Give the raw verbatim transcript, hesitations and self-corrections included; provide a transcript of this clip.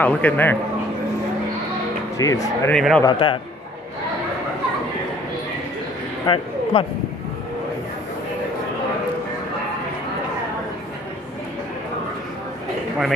Look in there. Jeez, I didn't even know about that. All right, come on. Want to make